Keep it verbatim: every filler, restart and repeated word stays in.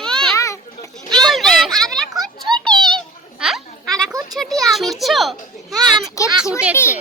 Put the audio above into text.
কি বলবে? আমরা খুব ছুটি। হ্যাঁ, আমরা খুব ছুটি। আমি ছুটছো? হ্যাঁ, খুব ছুটেছে।